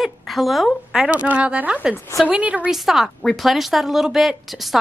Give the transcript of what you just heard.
Hello? I don't know how that happens. So we need to restock, replenish that a little bit, stock.